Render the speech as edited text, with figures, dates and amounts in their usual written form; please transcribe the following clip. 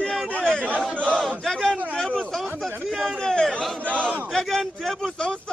జగన్ జేబు సంస్థ సిఐడి, జగన్ జేబు సంస్థ.